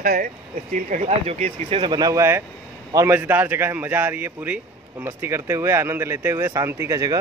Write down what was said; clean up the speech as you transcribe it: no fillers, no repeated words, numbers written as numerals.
है स्टील का ग्लास जो कि शीशे से बना हुआ है और मज़ेदार जगह है, मज़ा आ रही है पूरी, और मस्ती करते हुए आनंद लेते हुए शांति का जगह।